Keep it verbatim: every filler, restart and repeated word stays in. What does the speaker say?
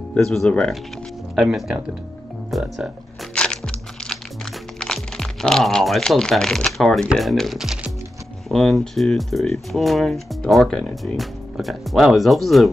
This was a rare. I miscounted for that set. Oh, I saw the back of the card again. It was one, two, three, four. Dark Energy. Okay. Wow, Azelf is a